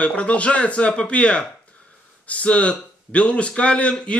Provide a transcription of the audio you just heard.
Продолжается эпопея с Беларуськалием и